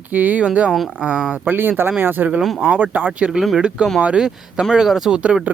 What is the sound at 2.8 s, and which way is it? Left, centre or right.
Speech, right.